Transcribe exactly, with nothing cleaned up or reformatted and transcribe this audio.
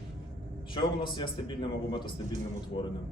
Що у нас є стабільним або метастабільним утворенням?